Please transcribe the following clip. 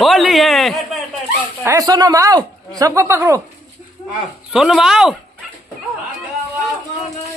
होली है। ऐ सोनम आओ, सबको पकड़ो। सोनम आओ।